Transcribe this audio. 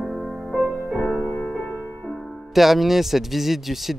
Terminer cette visite du site.